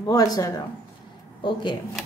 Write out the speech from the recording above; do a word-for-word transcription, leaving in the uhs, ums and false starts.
बहुत ज़्यादा। ओके।